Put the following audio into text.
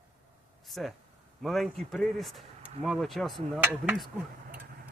Все. Маленький приріст, мало часу на обрізку.